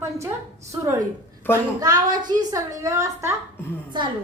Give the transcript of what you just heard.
सुरळीत आणि गावाची सगळी व्यवस्था चालू.